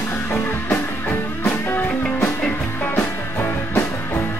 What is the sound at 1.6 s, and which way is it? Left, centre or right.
Music, left.